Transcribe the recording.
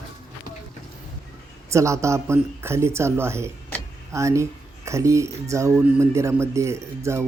चला, आता आपण खाली चाललो आहे आणि खाली जाऊन मंदिरामध्ये जाऊन.